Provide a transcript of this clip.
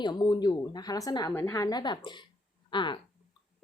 เหนียวมูนอยู่นะคะ ลักษณะเหมือนทานได้แบบ